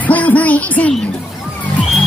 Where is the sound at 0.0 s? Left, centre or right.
Centre.